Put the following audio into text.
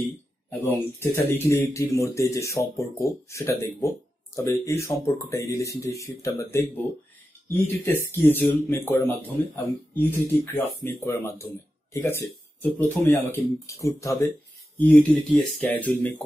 এবং টোটাল ইউটিলিটির মধ্যে যে সম্পর্ক সেটা দেখব। তবে এই সম্পর্কটা, এই রিলেশনশিপটা আমরা দেখব utility schedule make করার মাধ্যমে এবং utility graph make করার মাধ্যমে, ঠিক আছে? তো প্রথমে আমাকে কি করতে হবে? Utility schedule make.